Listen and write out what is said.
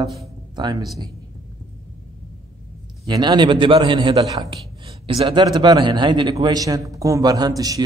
F times A. يعني أنا بدي برهن هذا الحكي، إذا قدرت برهن هيدي ال equation بكون برهنت ال shear.